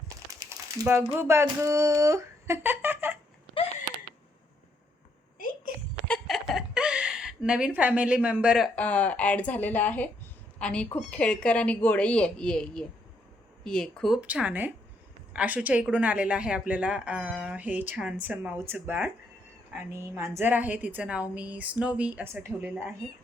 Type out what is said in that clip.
बघू बघू. नवीन family member add झालेला आहे आणि खूप खेळकर आणि गोड आहे. ये ये ये ये, खूप छान आहे. आशूच्या इकडून आलेलं आहे आपल्याला हे छानसं माऊचं बाळ आणि मांजर आहे. तिचं नाव मी स्नोवी असं ठेवलेलं आहे.